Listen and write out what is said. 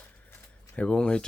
এবং